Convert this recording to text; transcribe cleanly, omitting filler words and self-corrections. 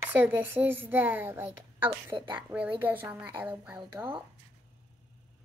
So this is the like outfit that really goes on the LOL doll.